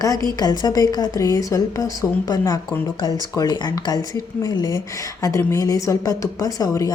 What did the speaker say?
ಹಾಗಾಗಿ ಕಲಸಬೇಕಾದ್ರೆ ಸ್ವಲ್ಪ ಸೋಂಪನ್ನು ಹಾಕ್ಕೊಂಡು ಕಲಿಸ್ಕೊಳ್ಳಿ. ಆ್ಯಂಡ್ ಕಲಸಿಟ್ಟ ಮೇಲೆ ಅದ್ರ ಮೇಲೆ ಸ್ವಲ್ಪ ತುಪ್ಪ ಸವರಿ.